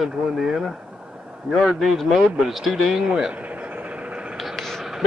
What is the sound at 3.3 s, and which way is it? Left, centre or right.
Vehicle, right.